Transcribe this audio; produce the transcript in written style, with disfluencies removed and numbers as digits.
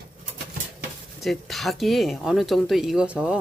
이제 닭이 어느 정도 익어서.